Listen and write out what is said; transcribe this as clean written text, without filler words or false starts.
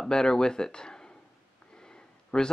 Better with it.